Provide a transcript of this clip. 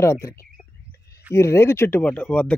రాత్రికి ఈ రేగు చెట్టు వద్ద.